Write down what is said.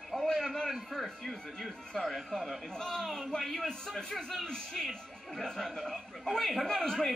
Oh wait, I'm not in first. Use it, use it. Sorry, I thought I... Oh, why, you a sumptuous little shit! Oh wait, I'm not as brave.